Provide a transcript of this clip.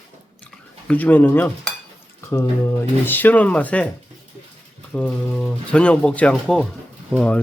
요즘에는요, 이 시원한 맛에 저녁 먹지 않고.